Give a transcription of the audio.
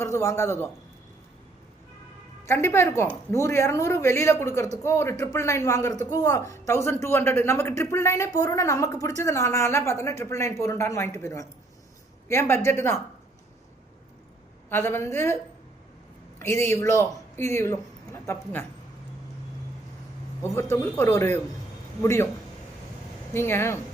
வாங்காததும் கண்டிப்பாக இருக்கும். 100 200 வெளியில் கொடுக்கறதுக்கும் ஒரு 999 வாங்குறதுக்கும் 1200. நமக்கு 999 போகிறோன்னா நமக்கு பிடிச்சது நான்லாம் பார்த்தோன்னா 999 போகிறோண்டான்னு வாங்கிட்டு போயிடுவேன். என் பட்ஜெட்டு தான். அதை வந்து இது இவ்வளோ இது இவ்வளோ ஆனால் தப்புங்க. ஒவ்வொருத்தவங்களுக்கும் ஒரு ஒரு முடியும். நீங்கள்.